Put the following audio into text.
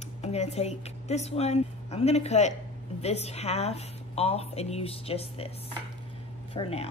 I'm gonna take this one. I'm gonna cut this half off and use just this for now.